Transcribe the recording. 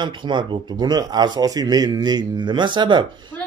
Ham tuhmat bo'libdi. Buni asosiy nima sabab?